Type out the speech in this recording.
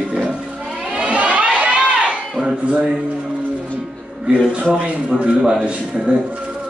오늘 부산인 게 처음인 분들도 많으실 텐데.